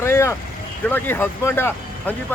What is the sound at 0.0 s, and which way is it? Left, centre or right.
Vehicle, centre.